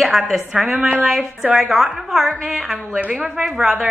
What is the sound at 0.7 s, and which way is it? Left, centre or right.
Speech, right.